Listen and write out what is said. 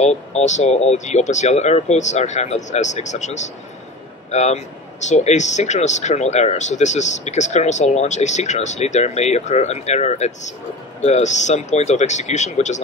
Also, all the OpenCL error codes are handled as exceptions. So asynchronous kernel error. So this is because kernels are launched asynchronously, there may occur an error at some point of execution, which is